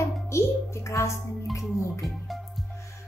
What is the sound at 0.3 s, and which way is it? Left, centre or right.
Music, left.